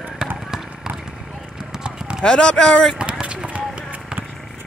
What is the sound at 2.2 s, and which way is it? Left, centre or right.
Speech, centre.